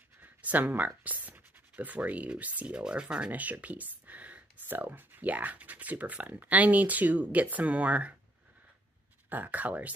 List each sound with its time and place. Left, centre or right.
0.2 s speech: right
9.3 s speech: right